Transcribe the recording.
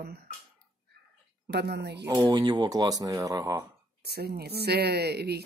Бананоїд. О, у него классные рога. Це ні, це.